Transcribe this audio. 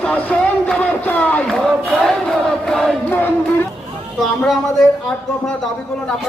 শাসন জবাব চাই। মন্দির। তো আমরা আমাদের 8 দফা দাবিগুলো।